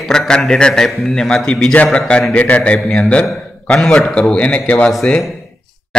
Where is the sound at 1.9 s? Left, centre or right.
Centre.